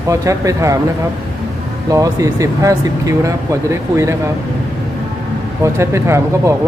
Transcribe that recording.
พอแชทไปถามนะครับ รอ 40-50 คิวนะครับ กว่าจะได้คุยนะครับ พอแชทไปถามก็บอกว่า